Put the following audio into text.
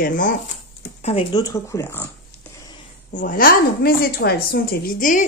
Également avec d'autres couleurs. Voilà, donc mes étoiles sont évidées.